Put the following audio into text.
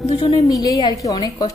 দুজনে মিলেই আর কি অনেক কষ্ট।